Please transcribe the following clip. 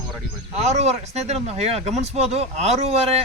6.5 ಅಡಿ ಬೆಳೆದಿದೆ. 6.5. ಸ್ನೇಹಿತರೆ, ಗಮನಿಸ್ಬೋದು, 6.5.